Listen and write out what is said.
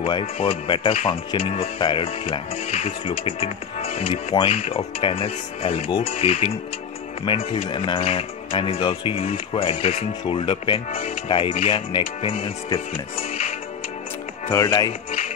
For better functioning of thyroid gland. It is located in the point of tennis elbow. Treatment is and is also used for addressing shoulder pain, diarrhea, neck pain and stiffness. Third eye.